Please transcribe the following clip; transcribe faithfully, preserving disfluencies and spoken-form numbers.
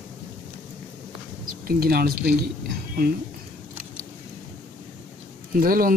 ஸ்ப்ரிங்கி நாலு ஸ்ப்ரிங்கி ஒன்று. இந்த இதில் வந்து.